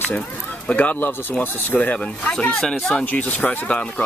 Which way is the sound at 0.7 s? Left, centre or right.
Left.